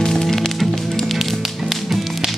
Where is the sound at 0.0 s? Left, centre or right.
Centre.